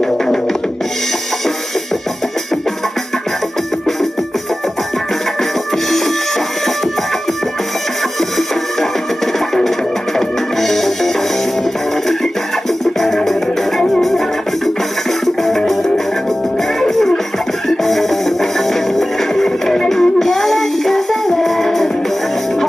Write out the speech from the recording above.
Gyere közelebb.